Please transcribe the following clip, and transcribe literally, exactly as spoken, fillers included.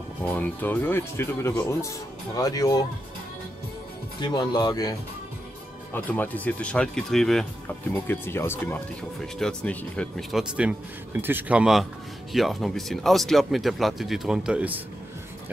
Und äh, ja, jetzt steht er wieder bei uns. Radio, Klimaanlage, automatisierte Schaltgetriebe. Hab die Mucke jetzt nicht ausgemacht, ich hoffe, euch stört's nicht. Ich werde mich trotzdem den Tischkammer hier auch noch ein bisschen ausklappen mit der Platte, die drunter ist.